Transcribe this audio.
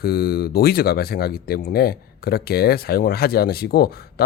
그 노이즈가 발생하기 때문에 그렇게 사용을 하지 않으시고.